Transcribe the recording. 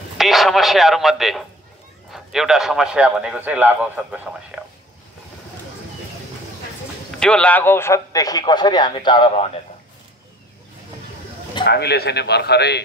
ती समस्याहरूमध्ये एउटा समस्या भनेको चाहिँ लागु औषधको समस्या हो। त्यो लागु औषधदेखि कसरी हामी टाढा रहने त? हामीले चाहिँ भर्खरै।